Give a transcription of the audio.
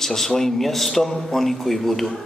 Sa svojim mjestom oni koji budu.